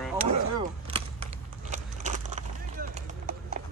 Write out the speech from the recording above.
0-2.